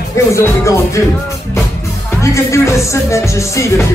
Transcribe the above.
Here's what we gonna do. You can do this sitting at your seat if you